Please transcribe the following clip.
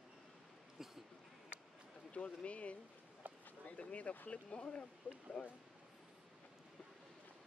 តែចូលទៅមានទៅមានតែភ្លឹបមកពឹបដល់។